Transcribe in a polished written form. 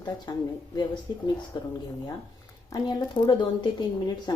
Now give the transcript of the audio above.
छान व्यवस्थित मिक्स करून घेऊया आणि याला थोडं 2 ते 3 मिनिट.